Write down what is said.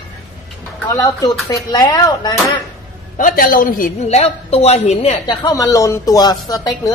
พอเราจุดเสร็จแล้วนะฮะ ก็จะลนหินแล้วตัวหินเนี่ยจะเข้ามาลนตัวสเต็กเนื้อ